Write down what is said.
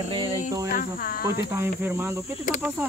Herrera y todo eso. Hoy te estás enfermando. ¿Qué te está pasando?